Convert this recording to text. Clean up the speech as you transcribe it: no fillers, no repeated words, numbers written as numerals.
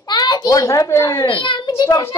What happened? Stop.